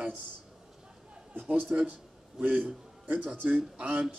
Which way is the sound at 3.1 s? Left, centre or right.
Right.